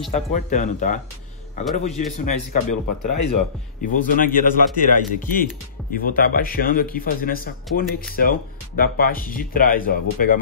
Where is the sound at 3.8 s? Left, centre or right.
Left.